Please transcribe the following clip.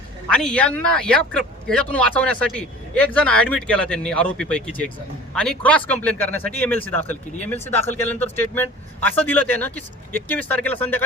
आणि यांना ह्याच्यातून वाचवण्यासाठी एक जण ॲडमिट केला त्यांनी, आरोपीपैकीच एक जण, आणि क्रॉस कंप्लेंट करण्यासाठी एमएलसी दाखल केली. एमएलसी दाखल केल्यानंतर स्टेटमेंट असं दिलं त्यानं की 21 तारखेला संध्याकाळी.